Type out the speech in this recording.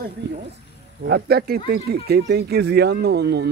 Até quem tem 15 anos não.